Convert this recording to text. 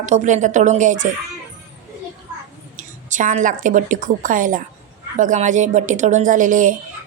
तोपर्यंत तळून घ्यायचे. छान लागते बट्टी खूप खायला. बघा, माझे बट्टी तळून झालेले आहे.